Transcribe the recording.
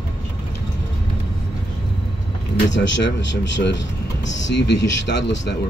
Mitzvah Hashem, Hashem should see the hishtadlus that we're